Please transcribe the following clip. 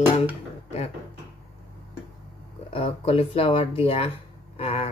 Cauliflower দিয়া আর।